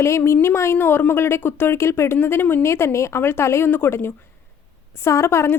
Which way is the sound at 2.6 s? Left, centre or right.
Left.